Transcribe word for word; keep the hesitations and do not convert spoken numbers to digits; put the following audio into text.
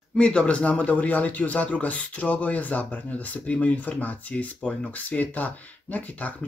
Mi dobro znamo da u realitiju Zadruga strogo je zabranjeno da se primaju informacije iz spoljnog svijeta. Neki takmičari